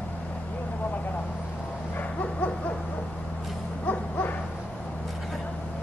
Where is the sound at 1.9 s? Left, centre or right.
Left.